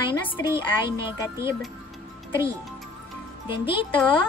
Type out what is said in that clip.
Minus 3 ay negative 3. Then dito,